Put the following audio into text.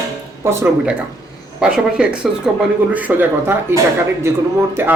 95 টাকা। পাশাপাশি এক্সচেঞ্জ কোম্পানিগুলোর সোজা কথা, এই টাকার রেট যে কোনো মুহূর্তে।